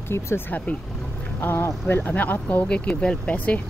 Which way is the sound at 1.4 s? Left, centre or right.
Left.